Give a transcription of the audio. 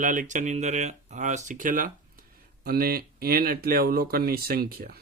લેક્ચરની અંદર આ શીખેલા. અને એન એટલે અવલોકનની સંખ્યા.